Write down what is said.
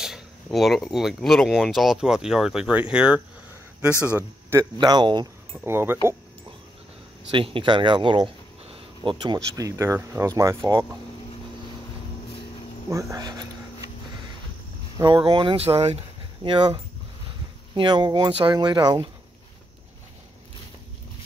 Little ones all throughout the yard, like right here. This is a dip down a little bit. Oh, see, he kind of got a little too much speed there. That was my fault. Now we're going inside. Yeah, we'll go inside and lay down.